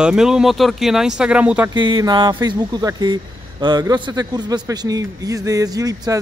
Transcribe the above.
Miluju motorky, na Instagramu taky, na Facebooku taky. Kdo chcete kurz bezpečný jízdy, jezdilíp.cz.